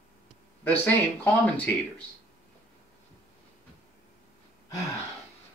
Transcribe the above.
The same commentators.